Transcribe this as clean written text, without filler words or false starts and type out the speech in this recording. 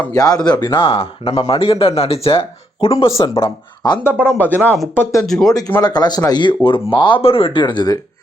யாருது அப்படின்னா நம்ம மணிகண்டன் நடித்த குடும்பஸ்தன் படம். அந்த படம் பார்த்தீங்கன்னா 35 கோடிக்கு மேலே கலெக்ஷன் ஆகி ஒரு மாபெரும் வெற்றி அடைஞ்சது.